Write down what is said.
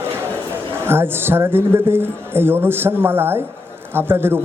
আজ সারাদিনব্যাপী এই অনুষ্ঠানমালায় আপনাদের।